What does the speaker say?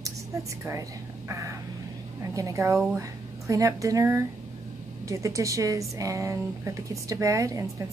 So that's good. I'm gonna go clean up dinner, do the dishes, and put the kids to bed and spend